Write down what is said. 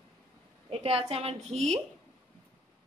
এটা আছে আমার ঘি।